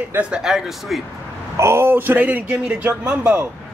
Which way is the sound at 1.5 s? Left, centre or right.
Right.